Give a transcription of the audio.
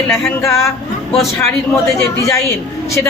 লেহেঙ্গা বা শাড়ির মধ্যে যে ডিজাইন সেটা।